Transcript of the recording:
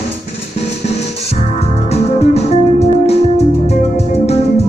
(no speech)